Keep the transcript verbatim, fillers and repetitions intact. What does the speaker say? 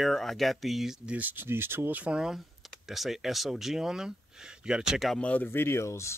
I got these, these, these tools from that say S O G on them. You gotta check out my other videos.